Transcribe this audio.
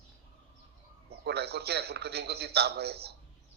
กดไลค์กดแชร์กดกระดิ่งกดติดตามไว้